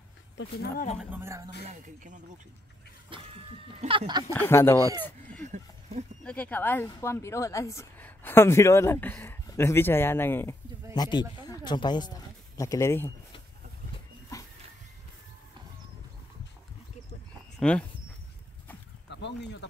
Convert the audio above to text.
Porque no No me grabe, no me grabe, que no ando box. Ando box. No, que cabal, Juan Virola. Juan Virola. Los bichos allá andan. Nati, rompa esta, la que le dije. ¿Mm? Tapón, niño, tapón.